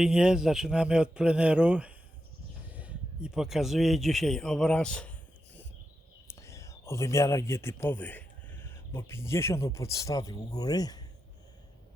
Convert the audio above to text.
Zaczynamy od pleneru i pokazuję dzisiaj obraz o wymiarach nietypowych, bo 50 u podstawy u góry.